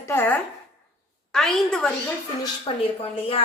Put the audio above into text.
5 வரிகள் ஃபினிஷ் பண்ணியிருக்கோம் இல்லையா?